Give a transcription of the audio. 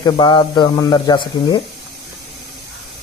के बाद हम अंदर जा सकेंगे।